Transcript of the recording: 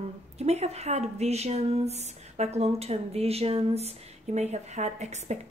You may have had visions, like long-term visions. You may have had expectations.